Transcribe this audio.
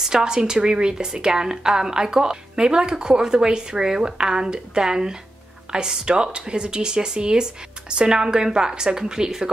Starting to reread this again. I got maybe like a quarter of the way through and then I stopped because of GCSEs. So now I'm going back, so I completely forgot.